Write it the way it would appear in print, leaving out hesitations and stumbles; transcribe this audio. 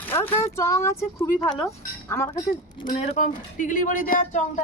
আমার কাছে চং আছে খুবই ভালো, আমার কাছে মানে এরকম টিকলি বড়ি দেওয়ার চংটা।